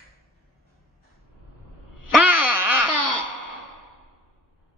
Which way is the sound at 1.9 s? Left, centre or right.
Left.